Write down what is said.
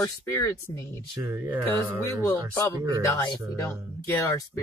Our spirits need. Because we will probably die if we don't get our spirits.